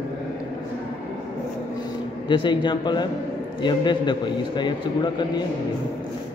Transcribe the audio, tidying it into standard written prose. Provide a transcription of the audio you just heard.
जैसे एग्जांपल है F dash, देखो इसका एफ से गुणा कर दिया।